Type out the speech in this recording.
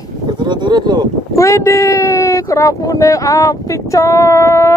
Berturut-turut loh. Widih, kerapune apik, coy.